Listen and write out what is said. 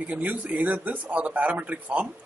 We can use either this or the parametric form.